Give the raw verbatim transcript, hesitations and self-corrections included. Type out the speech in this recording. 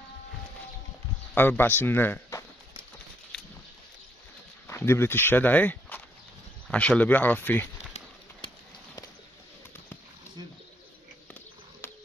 أربع سنات. دبلة الشهادة اهي عشان اللي بيعرف فيه.